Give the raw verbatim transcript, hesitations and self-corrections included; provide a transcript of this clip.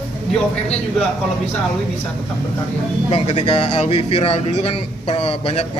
Di off air-nya juga kalau bisa Alwi bisa tetap berkarya. Bang, ketika Alwi viral dulu kan banyak.